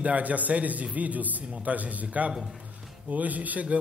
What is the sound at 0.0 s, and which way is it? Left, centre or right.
A man's voice, right.